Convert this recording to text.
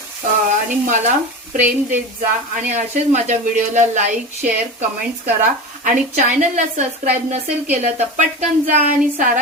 आणि मला प्रेम देत जा आणि असेच माझ्या व्हिडिओला like, share, comments करा आणि चॅनलला सबस्क्राईब नसेल केलं तर पटकन जा आणि सारा.